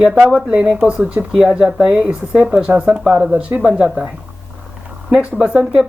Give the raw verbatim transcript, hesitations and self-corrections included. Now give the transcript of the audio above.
यथावत लेने को सूचित किया जाता है। इससे प्रशासन पारदर्शी बन जाता है। नेक्स्ट, बसंत के।